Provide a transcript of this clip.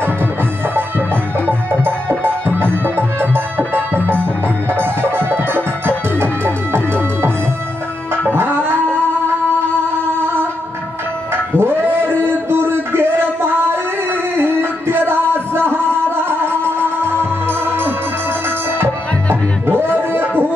और दुर्गे माई तेरा सहारा। और।